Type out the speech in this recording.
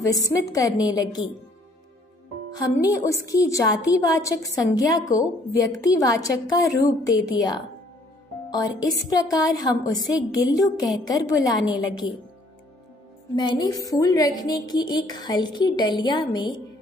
विस्मित करने लगी। हमने उसकी जातिवाचक संज्ञा को व्यक्तिवाचक का रूप दे दिया और इस प्रकार हम उसे गिल्लू कहकर बुलाने लगे। मैंने फूल रखने की एक हल्की डलिया में।